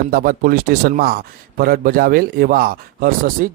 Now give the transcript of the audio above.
Ahmedabad police સ્ટેશનમાં ફરજ બજાવેલ એવા હર્ષસિંહ.